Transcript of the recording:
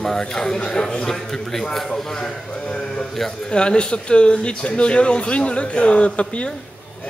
Maken en onder het publiek. Ja. Ja, en is dat niet milieuonvriendelijk, papier?